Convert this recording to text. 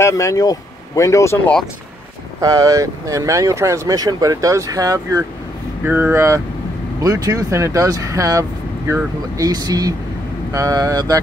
Have manual windows and locks and manual transmission, but it does have your Bluetooth, and it does have your AC, that.